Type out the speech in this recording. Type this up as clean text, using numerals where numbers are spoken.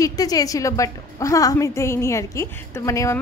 ছিঁড়তে চেয়েছিল, বাট আমি দেইনি আর কি। তো মানে।